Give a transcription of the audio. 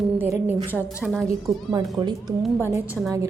ಒಂದೆರಡು ನಿಮಿಷ ಚೆನ್ನಾಗಿ ಕುಕ್ ಮಾಡ್ಕೊಳ್ಳಿ, ತುಂಬಾ ಚೆನ್ನಾಗಿರುತ್ತೆ.